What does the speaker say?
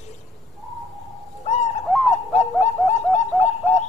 (no speech)